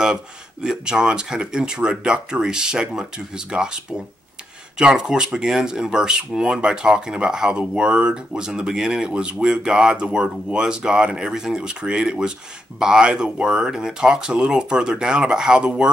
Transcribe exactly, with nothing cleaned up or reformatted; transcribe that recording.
Of John's kind of introductory segment to his gospel. John, of course, begins in verse one by talking about how the Word was in the beginning. It was with God. The Word was God, and everything that was created was by the Word. And it talks a little further down about how the Word